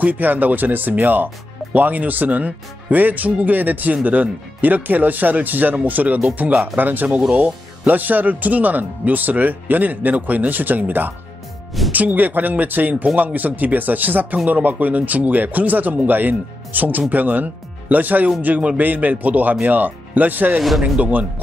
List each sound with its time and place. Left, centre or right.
0.0 s speech: right
6.5 s speech: centre
6.8 s speech: right
7.1 s speech: right
20.6 s speech: centre
21.0 s speech: right